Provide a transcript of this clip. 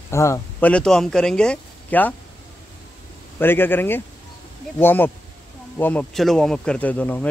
हाँ, पहले तो हम करेंगे क्या, पहले क्या करेंगे? Warm up. Warm up, चलो वार्म अप करते हैं दोनों। मैं।